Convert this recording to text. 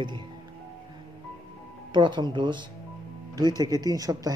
প্রথম ডোজ 2 থেকে 3 সপ্তাহে।